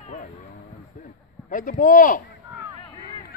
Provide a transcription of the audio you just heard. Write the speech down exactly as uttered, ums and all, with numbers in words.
Why? I don't understand. Head the ball.